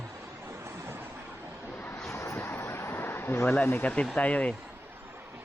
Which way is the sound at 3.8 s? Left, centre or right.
Left.